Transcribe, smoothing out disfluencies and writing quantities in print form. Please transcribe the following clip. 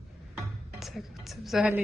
Це взагалі.